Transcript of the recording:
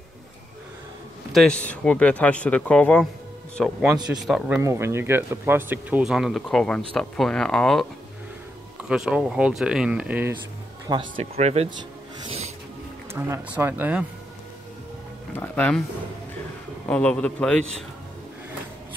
This will be attached to the cover. So once you start removing, you get the plastic tools under the cover and start pulling it out, because all holds it in is plastic rivets on that side there, like them, all over the place.